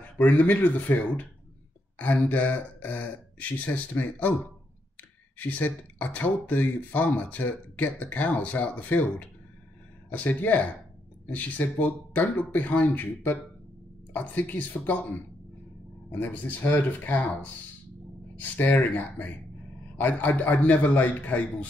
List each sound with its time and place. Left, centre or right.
0.0 s speech: left
2.2 s speech: left
5.4 s speech: left
16.1 s speech: left